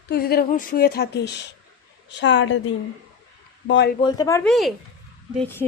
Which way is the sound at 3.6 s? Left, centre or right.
Left.